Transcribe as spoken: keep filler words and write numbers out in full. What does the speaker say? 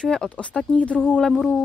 Od ostatních druhů lemurů.